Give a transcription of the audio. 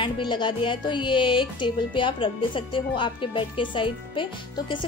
भी लगा दिया है। तो ये एक टेबल पे आप रख भी सकते हो आपके बेड के साइड पे। तो किसी